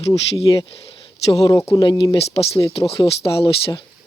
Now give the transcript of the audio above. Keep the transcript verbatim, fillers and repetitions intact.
Груші є. Цього року на ній ми спасли, трохи осталося.